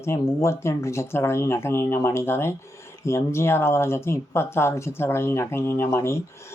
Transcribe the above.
38 ಚಿತ್ರಗಳಲ್ಲಿ ನಟನೆಯನ್ನು ಮಾಡಿದ್ದಾರೆ. MGR ಅವರ ಜೊತೆ 26 ಚಿತ್ರಗಳಲ್ಲಿ ನಟನೆಯನ್ನು ಮಾಡಿ.